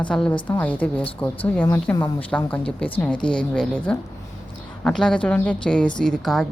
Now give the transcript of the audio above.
మసాలాలు వేస్తాం అవి అయితే వేసుకోవచ్చు. ఏమంటే మా ముస్లాంకి అని చెప్పేసి నేనైతే ఏమి వేయలేదు. అట్లాగే చూడండి చేసి ఇది.